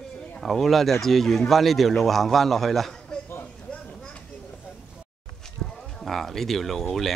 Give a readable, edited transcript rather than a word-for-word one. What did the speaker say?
好啦，就住沿翻呢條路行翻落去啦。啊，呢條路好靚。